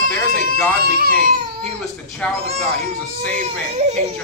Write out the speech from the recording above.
There's a godly king. He was the child of God. He was a saved man, King.